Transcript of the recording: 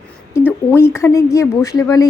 কিন্তু ওইখানে গিয়ে বসলে বলে।